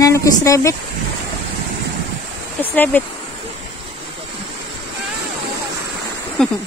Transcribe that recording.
Ano, kiss rabbit? Kiss rabbit.